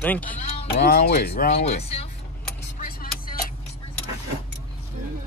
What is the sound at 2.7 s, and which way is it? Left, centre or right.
Music, left.